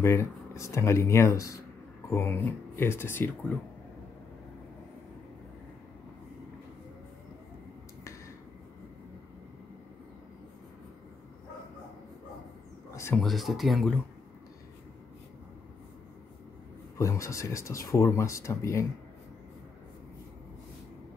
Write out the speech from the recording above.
Ver, están alineados con este círculo. Hacemos este triángulo. Podemos hacer estas formas también.